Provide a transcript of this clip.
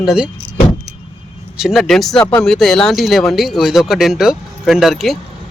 అది చిన్న డెంట్స్ తప్ప మిగతా ఎలాంటివి లేవండి. ఇదొక డెంట్ ఫెండర్కి.